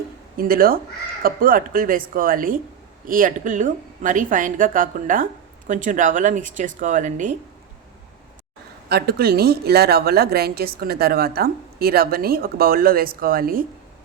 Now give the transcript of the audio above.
ఇందులో కప్పు అటుకులు వేసుకోవాలి. ఈ అటుకులు మరీ ఫైన్గా కాకుండా కొంచెం రవ్వలో మిక్స్ చేసుకోవాలండి. అటుకుల్ని ఇలా రవ్వలా గ్రైండ్ చేసుకున్న తర్వాత ఈ రవ్వని ఒక బౌల్లో వేసుకోవాలి.